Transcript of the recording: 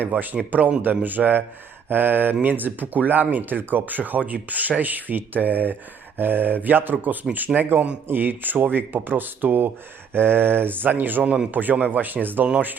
Właśnie prądem, że między półkulami tylko przychodzi prześwit wiatru kosmicznego i człowiek po prostu z zaniżonym poziomem właśnie zdolności.